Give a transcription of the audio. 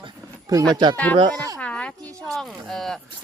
เพิ่งมาจากธุระ ติดตามด้วยนะคะที่ช่อง